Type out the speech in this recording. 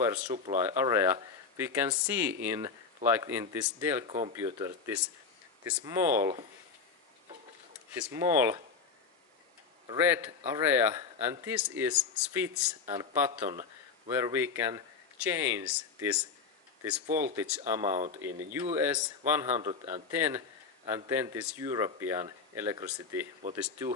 Supply area. We can see in, like in this Dell computer, this small red area, and this is switch and button where we can change this voltage amount in US 110 and then this European electricity, what is